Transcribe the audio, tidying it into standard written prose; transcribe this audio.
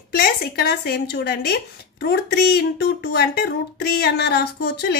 Plus ఇక్కడ same చూడండి, √3 into 2 అంటే √3 అన్న రాసుకోవచ్చు.